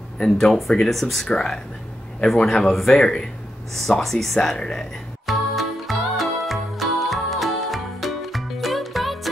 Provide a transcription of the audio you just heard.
And don't forget to subscribe. Everyone have a very saucy Saturday.